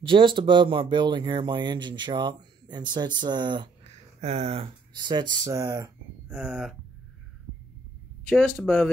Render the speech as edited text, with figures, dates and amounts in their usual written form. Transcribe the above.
Just above my building here, my engine shop, and sits just above.